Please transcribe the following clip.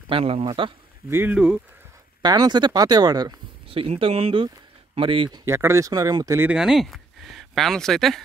Panel అనమాట. వీళ్ళు panels అయితే పాతే వాడారు. సో ఇంతకుముందు మరి ఎక్కడ తీసుకున్నారేమో తెలియదు కానీ ప్యానల్స్ అయితే